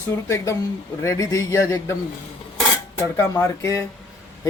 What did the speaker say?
સુર તો એકદમ રેડી થઈ ગયા છે, એકદમ તડકા માર કે.